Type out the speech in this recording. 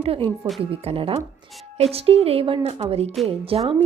To Info TV Kannada. HD Revanna ಅವರಿಗೆ ಜಾಮೀನು.